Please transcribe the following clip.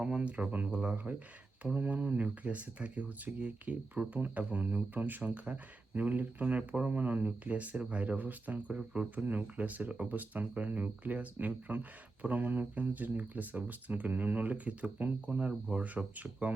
সমান দ্রবণ বলা হয়। পরমাণু নিউক্লিয়াসে থাকে হচ্ছে গিয়ে কি প্রোটন এবং নিউট্রন সংখ্যা। ইলেকট্রনের পরমাণু নিউক্লিয়াসের বাইরে অবস্থান করে, প্রোটন নিউক্লিয়াসের অবস্থান করে, নিউক্লিয়াস নিউট্রন পরমাণু কেন্দ্রের নিউক্লিয়াসে অবস্থান করে। নিম্নলিখিত কোন কণার ভর সবচেয়ে কম?